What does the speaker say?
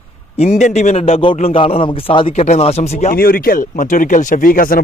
Indian ടീമിന്റെ ഡഗൗട്ടിലും കാണാൻ നമുക്ക് സാധിക്കട്ടെ എന്ന് ആശംസിക്കാം. ഇനി ഒരിക്കൽ മറ്റൊരിക്കൽ ഷഫീഖ് ഹസനെ.